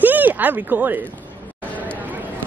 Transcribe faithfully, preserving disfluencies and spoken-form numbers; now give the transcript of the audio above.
I recorded.